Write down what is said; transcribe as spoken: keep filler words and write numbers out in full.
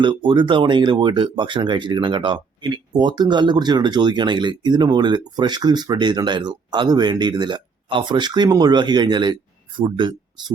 ഒരു തവണയെങ്കിലും പോയിട്ട് ഭക്ഷണം കഴിച്ചിരിക്കണം കേട്ടോ. ഇനി പോത്തുംകാലിനെ കുറിച്ച് എന്നോട് ചോദിക്കുകയാണെങ്കിൽ ഇതിന് മുകളിൽ fresh cream spread ചെയ്തിട്ടുണ്ടായിരുന്നു. അത് വേണ്ടിയിരുന്നില്ല. ആ ഫ്രഷ് ക്രീം അങ്ങ് ഒഴിവാക്കി കഴിഞ്ഞാൽ ഫുഡ്.